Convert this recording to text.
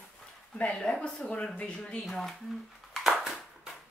Bello, è questo color beggiolino.